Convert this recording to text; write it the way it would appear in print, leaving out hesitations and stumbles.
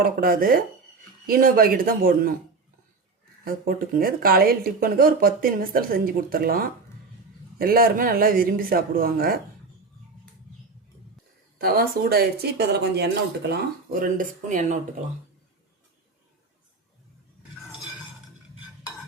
போடக்கூடாது, Eno packet தான் போடணும். அது போட்டுக்குங்க. இது காலையில் டிஃபனுக்கு ஒரு 10 நிமிஷத்தில் செஞ்சு கொடுத்துடலாம். எல்லாருமே நல்லா விரும்பி சாப்பிடுவாங்க. தவா சூடாயிடுச்சு. இப்போ அதில் கொஞ்சம் எண்ணெய் விட்டுக்கலாம். ஒரு 2 ஸ்பூன் எண்ணெய் விட்டுக்கலாம்.